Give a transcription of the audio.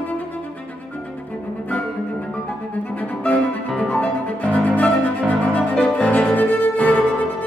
(no speech)